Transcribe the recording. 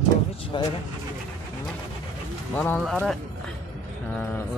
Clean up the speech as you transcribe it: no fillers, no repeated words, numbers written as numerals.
Hech qayeri. Balonlari.